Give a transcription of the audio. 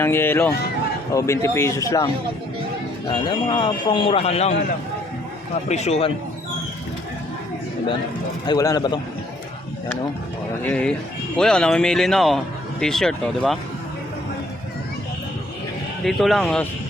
Ng yelo. O, 20 pesos lang. Yan, yung mga pangmurahan lang. Mga presyuhan. Diba? Ay, wala na ba to? Yan oh. Oh, eh, kuya, namimili na oh. T-shirt oh, di ba? Dito lang oh.